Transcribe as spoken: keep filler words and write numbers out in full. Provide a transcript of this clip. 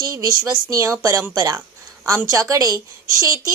विश्वसनीय परंपरा. आमच्याकडे शेती.